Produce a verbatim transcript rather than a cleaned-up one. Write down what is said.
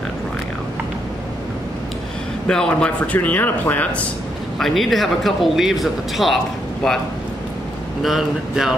That drying out. Now on my Fortuniana plants, I need to have a couple leaves at the top, but none down.